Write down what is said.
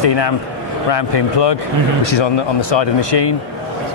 amp round pin plug, which is on the side of the machine.